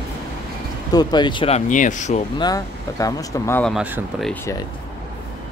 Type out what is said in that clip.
Тут по вечерам не шумно, потому что мало машин проезжает.